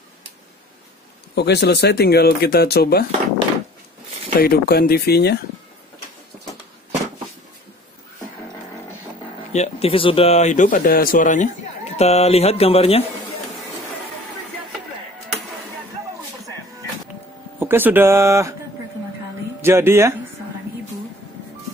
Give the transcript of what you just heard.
Oke, selesai, tinggal kita coba. Kita hidupkan TV-nya. Ya, TV sudah hidup, ada suaranya. Kita lihat gambarnya. Oke, sudah jadi ya.